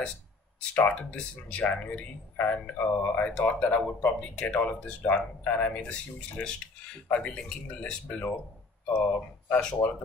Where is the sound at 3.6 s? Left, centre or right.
Left.